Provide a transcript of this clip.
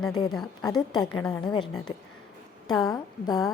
ഏതാ? അത് തഗണാണ് വരുന്നത്. ത, ബ.